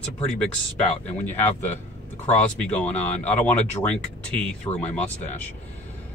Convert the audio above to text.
It's a pretty big spout, and when you have the Crosby going on, I don't want to drink tea through my mustache.